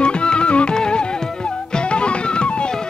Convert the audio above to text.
(no speech)